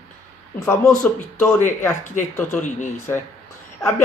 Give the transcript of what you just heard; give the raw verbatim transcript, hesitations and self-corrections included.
Un famoso pittore e architetto torinese. Abbiamo